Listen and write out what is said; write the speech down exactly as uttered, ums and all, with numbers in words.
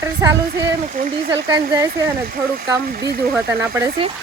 ચાલુ છે અને કુંડી સલકાન જાય છે અને થોડુંક કામ બીજું હતા આપણે છે.